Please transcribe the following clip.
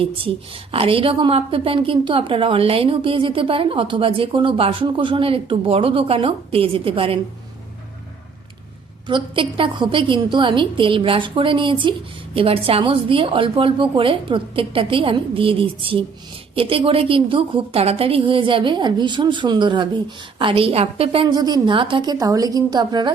নিচ্ছি। আর এই রকম আপ্পে প্যান কিন্তু আপনারা অনলাইনেও পেয়ে যেতে পারেন অথবা যে কোনো বাসন কোসনের একটু বড় দোকানেও পেয়ে যেতে পারেন। প্রত্যেকটা খোপে কিন্তু আমি তেল ব্রাশ করে নিয়েছি। এবার চামচ দিয়ে অল্প অল্প করে প্রত্যেকটাতেই আমি দিয়ে দিচ্ছি। এতে করে কিন্তু খুব তাড়াতাড়ি হয়ে যাবে আর ভীষণ সুন্দর হবে। আর এই আপ্পে প্যান যদি না থাকে তাহলে কিন্তু আপনারা